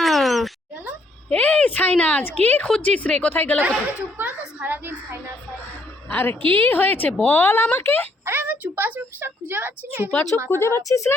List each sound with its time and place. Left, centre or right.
0.0 s a sound: centre
1.3 s a woman's voice: centre
3.6 s a woman's voice: right
6.1 s a woman's voice: left
8.2 s a woman's voice: right
10.1 s a woman's voice: left
10.5 s speech: left
10.8 s a woman's voice: left